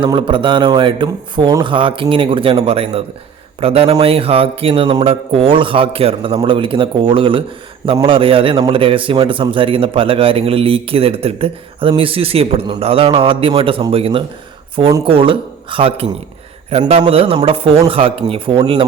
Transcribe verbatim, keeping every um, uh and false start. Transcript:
നമ്മൾ പ്രധാനമായിട്ടും ഫോൺ ഹാക്കിങ്ങിനെ കുറിച്ചാണ് പറയുന്നത്. പ്രധാനമായും ഹാക്ക് ചെയ്യുന്നത് നമ്മുടെ കോൾ ഹാക്ക് ചെയ്യാറുണ്ട്. നമ്മൾ വിളിക്കുന്ന കോളുകൾ നമ്മളറിയാതെ നമ്മൾ രഹസ്യമായിട്ട് സംസാരിക്കുന്ന പല കാര്യങ്ങളും ലീക്ക് ചെയ്തെടുത്തിട്ട് അത് മിസ്യൂസ് ചെയ്യപ്പെടുന്നുണ്ട്. അതാണ് ആദ്യമായിട്ട് സംഭവിക്കുന്നത്, phone call hacking. രണ്ടാമത് നമ്മുടെ ഫോൺ ഹാക്കിങ്. ഫോണിൽ.